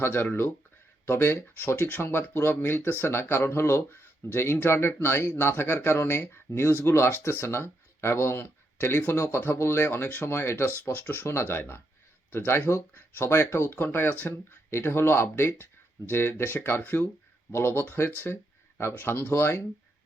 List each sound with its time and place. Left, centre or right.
0.0 s speech: left